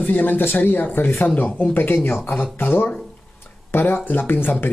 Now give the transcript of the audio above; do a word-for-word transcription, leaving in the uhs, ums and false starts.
Sencillamente sería realizando un pequeño adaptador para la pinza.